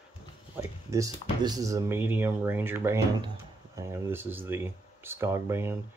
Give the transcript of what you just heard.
Like this is a medium Ranger band, and this is the Skog band.